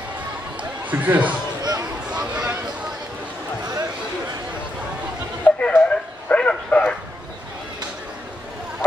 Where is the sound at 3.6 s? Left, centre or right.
Right.